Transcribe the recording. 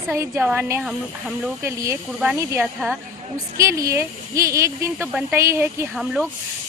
शहीद जवान ने हम लोगों के लिए कुर्बानी दिया था, उसके लिए ये एक दिन तो बनता ही है कि हम लोग।